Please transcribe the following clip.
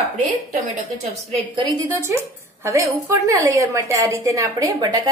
આપણે tomato ketchup spread કરી દીધો છે. હવે ઉપરના લેયર માટે આ રીતેના આપણે બટાકા.